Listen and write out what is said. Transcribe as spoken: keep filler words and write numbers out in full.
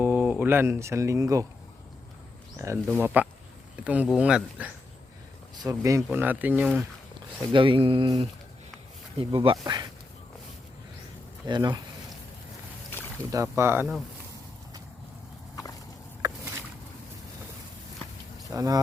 Ulan, isang linggo. Ayan, dumapa itong bungad. Surveyin po natin yung sa gawing ibaba. Ayan o. Dapa ano. Sana.